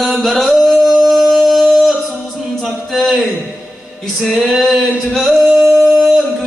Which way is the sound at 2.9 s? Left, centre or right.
Centre.